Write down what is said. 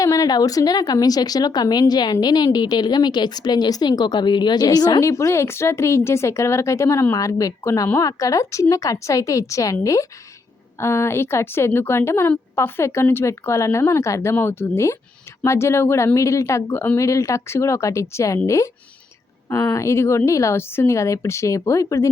ఏమైనా డౌట్స్ ఉంటే నా కమెంట్ సెక్షన్లో కమెంట్ చేయండి, నేను డీటెయిల్గా మీకు ఎక్స్ప్లెయిన్ చేస్తూ ఇంకొక వీడియో చేస్తాను. ఇప్పుడు ఎక్స్ట్రా 3 ఇంచెస్ ఎక్కడి వరకు అయితే మనం మార్క్ పెట్టుకున్నామో అక్కడ చిన్న కట్స్ అయితే ఇచ్చేయండి. ఈ కట్స్ ఎందుకు అంటే మనం పఫ్ ఎక్కడి నుంచి పెట్టుకోవాలన్నది మనకు అర్థమవుతుంది. మధ్యలో కూడా మిడిల్ టక్స్ కూడా ఒకటి ఇచ్చేయండి. ఇదిగోండి ఇలా వస్తుంది కదా ఇప్పుడు షేపు. ఇప్పుడు దీన్ని.